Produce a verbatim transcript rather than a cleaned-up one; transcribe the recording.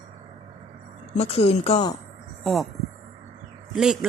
เมื่อคืนก็ออก เลข